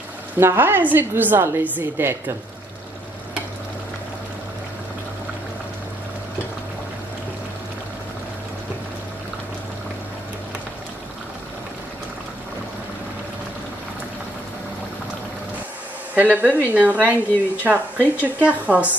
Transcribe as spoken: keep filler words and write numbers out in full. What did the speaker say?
Niha ez ê guzalê zêde kim. Hele bibînin rengê wî ça qîçike xas.